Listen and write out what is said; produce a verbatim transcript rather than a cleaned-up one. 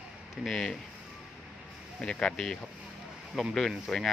ที่นี่ บรรยากาศดีครับ ร่มรื่นสวยงาม